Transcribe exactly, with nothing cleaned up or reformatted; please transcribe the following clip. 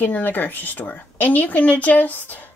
In the grocery store. And you can adjust